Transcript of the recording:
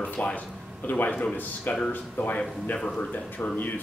Butterflies, otherwise known as scutters, though I have never heard that term used.